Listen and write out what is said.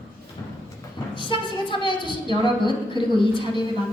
시상식에 참여해주신 여러분, 그리고 이 자리를